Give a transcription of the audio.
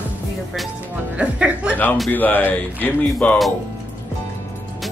Be the first one. And I'm gonna be like, give me about.